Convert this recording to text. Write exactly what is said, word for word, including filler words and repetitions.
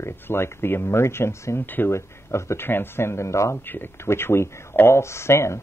It's like the emergence into it of the transcendent object, which we all sense.